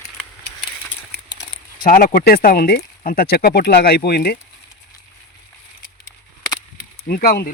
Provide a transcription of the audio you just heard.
చాలా కొట్టేస్తూ ఉంది, అంత చెక్క పొట్టులాగా అయిపోయింది. ఇంకా ఉంది.